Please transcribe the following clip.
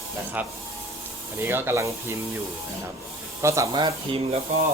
นะครับ อันนี้ก็กำลังพิมพ์อยู่นะครับ ก็สามารถพิมพ์แล้วก็